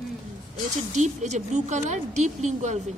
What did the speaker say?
এই হচ্ছে ডিপ, এই যে blue colour deep lingual vein.